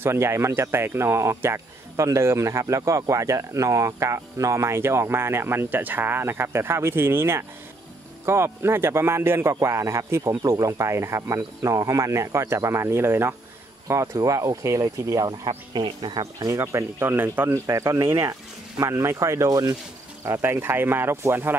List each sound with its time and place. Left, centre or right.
0.0 s a man's voice: right
16.5 s a man's voice: right
17.6 s a man's voice: right
20.2 s a man's voice: right
20.5 s speech: right